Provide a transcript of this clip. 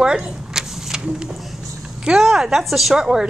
Word? Good. That's a short word.